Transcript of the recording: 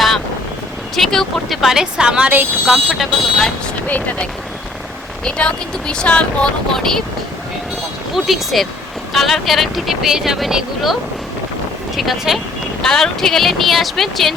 ঠেকেও পড়তে পারে সামারে একটু কমফোর্টেবল ওয়্যার হিসেবে। এটা দেখেন, এটাও কিন্তু বিশাল বড় বডি, বুটিক্সের, কালার গ্যারান্টিতে পেয়ে যাবেন এগুলো, ঠিক আছে? কালার উঠে গেলে নিয়ে আসবেন, চেঞ্জ।